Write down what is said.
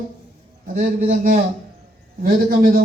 అదేవిధంగా వేదిక మీద.